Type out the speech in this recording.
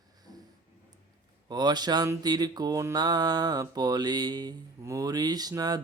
অশান্তির কোনা পলে মরিস না।